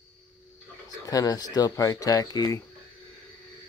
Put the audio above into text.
It's kind of still probably tacky.